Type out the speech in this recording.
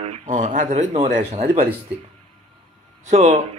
Otherwise no ration. అది పరిస్థితి. So.